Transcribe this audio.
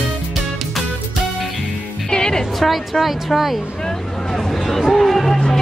Try, try, try.